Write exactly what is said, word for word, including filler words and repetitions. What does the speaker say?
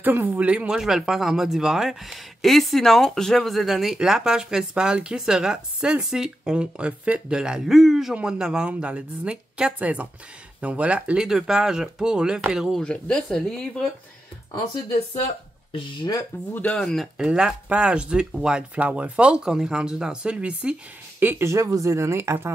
Comme vous voulez. Moi, je vais le faire en mode hiver. Et sinon, je vous ai donné la page principale qui sera celle-ci. On fait de la luge au mois de novembre dans le Disney quatre saisons. Donc voilà les deux pages pour le fil rouge de ce livre. Ensuite de ça, je vous donne la page du Wildflower Folk. On est rendu dans celui-ci. Et je vous ai donné, attendez,